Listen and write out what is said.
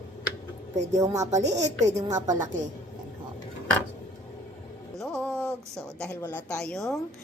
Pwede hong mapaliit, pwede hong mapalaki. Yan ho. Log. So, dahil wala tayong